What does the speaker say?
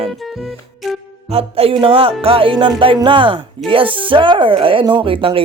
At ayun na nga, kainan time na. Yes sir! Ayan o, kitang.